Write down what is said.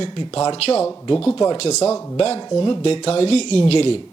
Büyük bir parça al, doku parçası al, ben onu detaylı inceleyeyim.